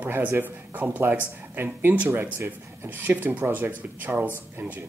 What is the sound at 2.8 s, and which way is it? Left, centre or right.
Speech, right.